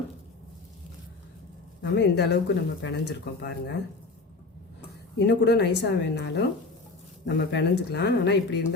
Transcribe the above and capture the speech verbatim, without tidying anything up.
நம்ம இந்த அளவுக்கு நம்ம பிணைஞ்சிருக்கோம் பாருங்கள். இன்னும் கூட நைஸாக வேணாலும் நம்ம பிணைஞ்சிக்கலாம். ஆனால் இப்படி இருந்தால்.